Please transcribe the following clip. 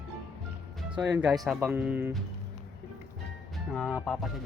So ayun guys, habang nangangapa pa siya.